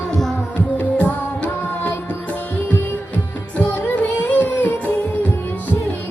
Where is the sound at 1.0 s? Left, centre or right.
Left.